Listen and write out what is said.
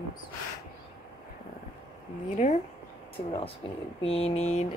Per liter. See what else we need. We need